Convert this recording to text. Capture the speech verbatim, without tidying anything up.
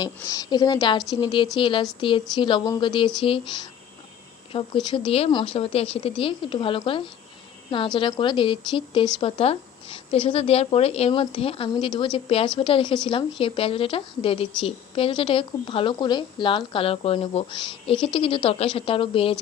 এখানে দারচিনি দিয়েছি, এলাচ দিয়েছি, লবঙ্গ দিয়েছি, সব কিছু দিয়ে মশলাপাতি একসাথে দিয়ে একটু ভালো করে নাড়াচাড়া করে দিয়ে দিচ্ছি তেজপাতা। তেজপাতা দেওয়ার পরে এর মধ্যে আমি দিয়ে দেবো যে পেঁয়াজ বাটা রেখেছিলাম, সেই পেঁয়াজ বাটাটা দিয়ে দিচ্ছি। পেঁয়াজ বাটাটাকে খুব ভালো করে লাল কালার করে নেব। এক্ষেত্রে কিন্তু তরকারির স্বাদটা আরও বেড়ে যায়।